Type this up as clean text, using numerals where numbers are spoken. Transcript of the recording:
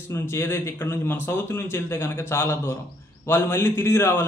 నుంచి ఏదైతే ఇక్కడ నుంచి మన సౌత్ నుంచి వెళ్తే కనుక చాలా దూరం, వాళ్ళు మళ్ళీ తిరిగి రావాలి.